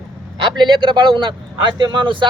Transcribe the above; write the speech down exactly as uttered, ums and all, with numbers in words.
आपले लेकरं बाळ उन्हात. आज ते माणूस.